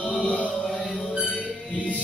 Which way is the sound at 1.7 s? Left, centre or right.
Left.